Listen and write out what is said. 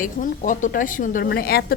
দেখুন কতটা সুন্দর, মানে এত।